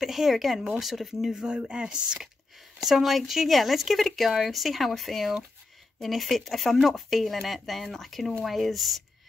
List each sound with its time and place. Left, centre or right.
0.0 s speech: centre
1.3 s speech: centre
2.8 s speech: centre